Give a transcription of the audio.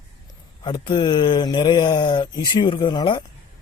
அடுத்து நிறைய இஷ்யூ இருக்கிறதுனால.